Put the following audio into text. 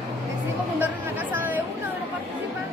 Decidimos juntarnos en la casa de uno de los participantes.